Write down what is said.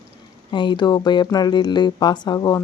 ಇದು ಬೈಯಪ್ಪನಹಳ್ಳಿಲಿ ಪಾಸ್ ಆಗೋ.